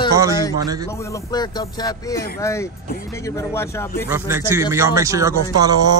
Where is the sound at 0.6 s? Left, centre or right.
Centre.